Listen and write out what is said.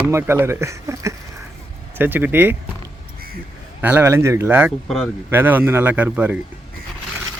செம்ம கலரு. சேச்சுக்குட்டி நல்லா விளைஞ்சிருக்குல்ல? சூப்பராக இருக்குது. விதை வந்து நல்லா கருப்பாக இருக்குது.